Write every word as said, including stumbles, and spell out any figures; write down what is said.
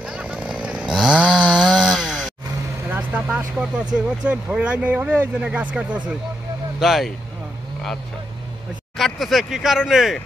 রাস্তা পাস করতেছে বুঝছেন, ফোর লাইন হবে, এই জন্য গাছ কাটতেছে। তাই? আচ্ছা, কাটতেছে কি কারণে?